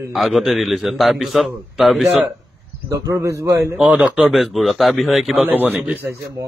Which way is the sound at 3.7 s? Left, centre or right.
Centre.